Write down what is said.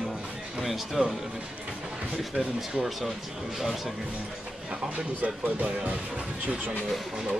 I mean, still, I mean, they didn't score, so it was obviously a good game. How big was that play by Cheech on the